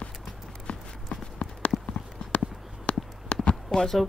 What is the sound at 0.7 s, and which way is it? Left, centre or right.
Walk, left.